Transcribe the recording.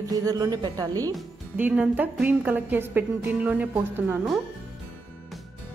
ఫ్రీజర్లోనే పెట్టాలి. దీన్నంతా cream collect చేసి పెట్టిన టిన్లోనే పోస్తున్నాను.